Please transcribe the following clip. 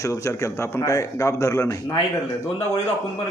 औषधोपचार केला आपण काय गाभ धरलं नाही? नाही धरलं. दोनदा गोळी दाखवून पण.